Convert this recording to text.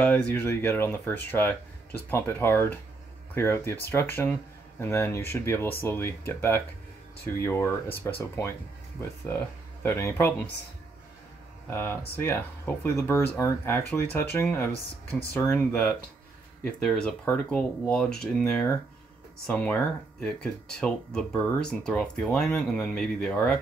Guys, usually you get it on the first try. Just pump it hard, clear out the obstruction, and then you should be able to slowly get back to your espresso point without any problems. So yeah, hopefully the burrs aren't actually touching. I was concerned that if there is a particle lodged in there somewhere, it could tilt the burrs and throw off the alignment, and then maybe they are